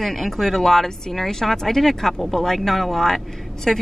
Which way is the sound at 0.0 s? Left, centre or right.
Centre.